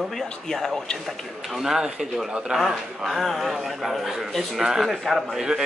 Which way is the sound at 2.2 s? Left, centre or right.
Centre.